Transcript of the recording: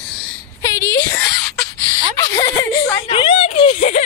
Haiti. I'm right now.